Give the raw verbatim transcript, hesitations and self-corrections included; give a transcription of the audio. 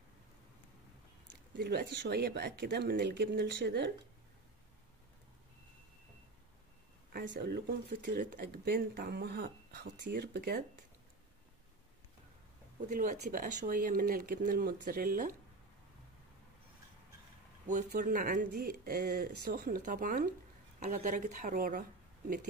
دلوقتي شوية بقى كده من الجبن الشيدر. عايزه أقول لكم فطيرة اجبان طعمها خطير بجد. ودلوقتي بقى شوية من الجبن الموتزاريلا، وفرن عندي سخن طبعا على درجة حرارة ميتين.